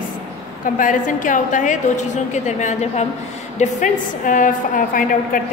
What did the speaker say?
Comparison क्या होता है? दो चीज़ों के दरमियान जब हम difference find out करते।